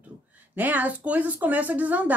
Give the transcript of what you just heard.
Né? As coisas começam a desandar.